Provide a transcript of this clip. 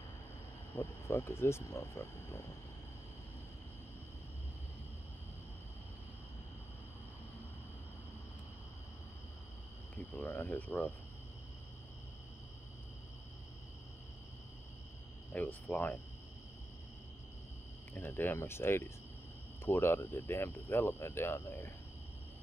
What the fuck is this motherfucker doing? People around here's rough. They was flying in a damn Mercedes. Pulled out of the damn development down there.